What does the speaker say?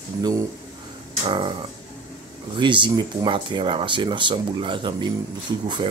Nou rezime pou maten an la, paske nan 100 boul la, zanmi m, nou toujou fè.